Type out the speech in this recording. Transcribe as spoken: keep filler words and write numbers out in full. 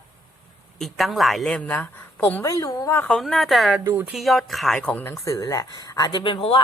อีกตั้งหลายเล่มนะ ผมไม่รู้ว่าเขาน่าจะดูที่ยอดขายของหนังสือแหละ อาจจะเป็นเพราะว่า